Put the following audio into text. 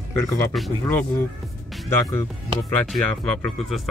Sper că v-a plăcut vlogul. Dacă vă place, v-a plăcut ăsta.